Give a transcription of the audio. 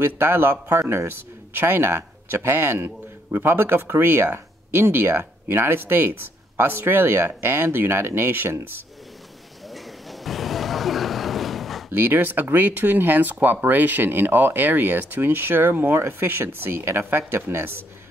With dialogue partners China, Japan, Republic of Korea, India, United States, Australia, and the United Nations. Leaders agreed to enhance cooperation in all areas to ensure more efficiency and effectiveness.